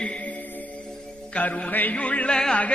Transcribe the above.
கருணையுள்ள.